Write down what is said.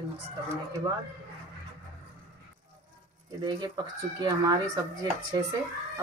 Mix करने के बाद ये देखिए पक चुकी है हमारी सब्जी अच्छे से।